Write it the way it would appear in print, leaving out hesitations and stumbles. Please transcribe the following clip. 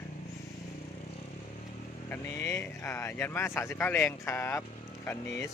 คันนี้ยันมา39 แรงครับ คันนี้